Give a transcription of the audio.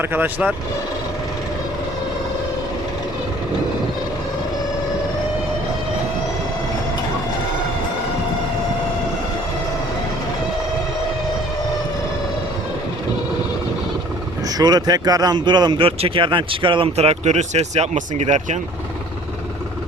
Arkadaşlar. Şurada tekrardan duralım. Dört çekerden çıkaralım traktörü. Ses yapmasın giderken.